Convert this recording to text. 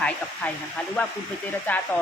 ายกับใครนะคะ หรือว่าคุณไปเจรจาต่อ